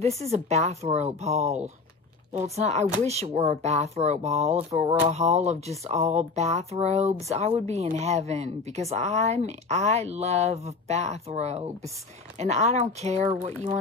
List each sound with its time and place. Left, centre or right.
0.3 s speech: right